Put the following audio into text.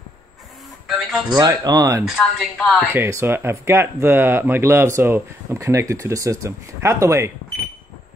Right on. Okay, so I've got my glove, so I'm connected to the system. Hathaway.